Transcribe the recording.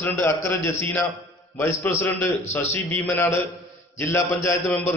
President Akkara Jaseena, vice president Sasi Bheemanad, ജില്ലാ panchayat member.